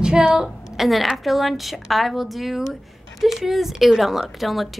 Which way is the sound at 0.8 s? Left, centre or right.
Centre.